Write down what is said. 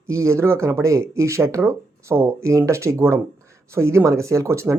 ఈ ఎదురుగా కనపడే ఈ షట్టర్, సో ఈ ఇండస్ట్రీ గూడెం, సో ఇది మనకి సేల్కి వచ్చిందండి.